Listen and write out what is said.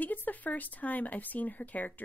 Think it's the first time I've seen her character.